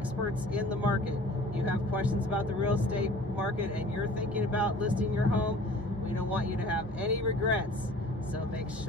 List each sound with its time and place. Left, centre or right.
0.6 s speech: centre
7.0 s speech: centre